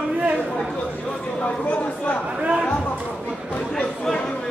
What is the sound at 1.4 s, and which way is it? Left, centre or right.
Chatter, left.